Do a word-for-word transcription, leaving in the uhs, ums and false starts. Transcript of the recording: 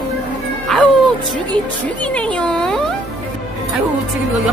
아유, 죽이 죽이네요. 아유, 지금 이거.